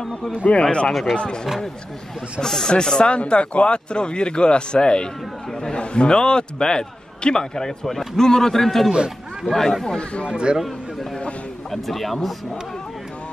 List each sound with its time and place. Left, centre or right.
0.5 s speech: left
2.4 s a man's voice: centre
9.8 s speech: left
10.2 s speech: right
11.7 s speech: centre